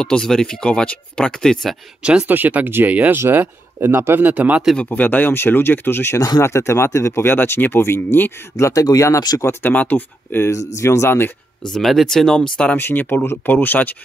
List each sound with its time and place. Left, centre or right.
0.0 s speech: centre
2.2 s speech: right
3.2 s speech: right
4.3 s speech: right
4.8 s speech: left
5.3 s speech: left
6.1 s speech: left
7.3 s speech: left
9.7 s speech: left
10.5 s speech: left
11.1 s speech: left
11.8 s speech: centre
12.7 s speech: left